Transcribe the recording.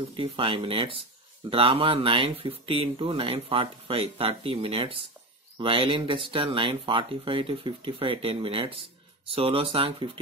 55 minutes, drama 9:15 to 9:45, 30 minutes, violin recital 9:45 to 55, 10 minutes, solo song.